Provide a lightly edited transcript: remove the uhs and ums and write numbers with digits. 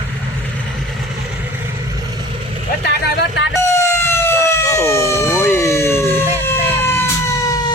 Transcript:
เบิร์ดตัดหน่อยเบิร์ดตัด โอ้ย